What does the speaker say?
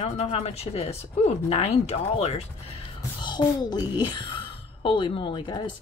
Don't know how much it is. Ooh, $9. Holy, holy moly, guys.